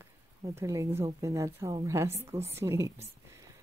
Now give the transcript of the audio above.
With her legs open. That's how Rascal sleeps.